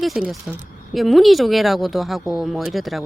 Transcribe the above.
생겼어. 이게 무늬조개라고도 하고 뭐 이러더라고요.